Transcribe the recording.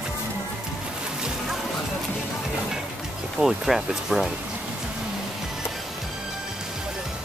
Holy crap, it's bright.